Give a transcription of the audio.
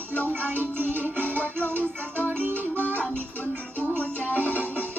ลงไอจีอวดลงสตอรี่ว่ามีคนรู้ใจ